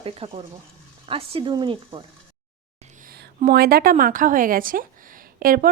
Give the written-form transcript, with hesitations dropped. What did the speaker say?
অপেক্ষা করব। আসছি 2 মিনিট পর। ময়দাটা মাখা হয়ে গেছে। এরপর।